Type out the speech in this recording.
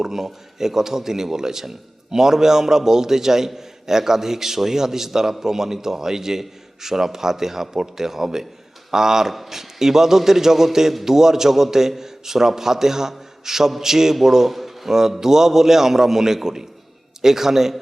এ কথাও তিনি বলেছেন। মর্মে আমরা বলতে চাই, একাধিক সহিহ হাদিস দ্বারা প্রমাণিত হয় যে সূরা ফাতিহা পড়তে হবে। আর ইবাদতের জগতে, দুয়ার জগতে সূরা ফাতিহা সবচেয়ে বড় দোয়া বলে আমরা মনে করি। এখানে।